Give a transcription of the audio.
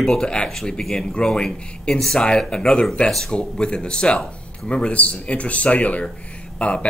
Able to actually begin growing inside another vesicle within the cell. Remember, this is an intracellular.